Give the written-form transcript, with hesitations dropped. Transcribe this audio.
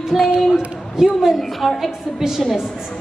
Claimed humans are exhibitionists.